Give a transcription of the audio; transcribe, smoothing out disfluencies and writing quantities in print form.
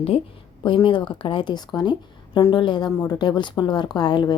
పొయ్యి మీద ఒక కడాయి తీసుకొని 2 లేదా 3 టేబుల్ స్పూన్ల వరకు ఆయిల్.